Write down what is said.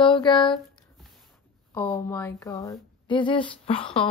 Logan. Oh my god. This is from